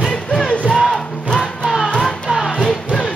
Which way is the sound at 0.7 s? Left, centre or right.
Centre.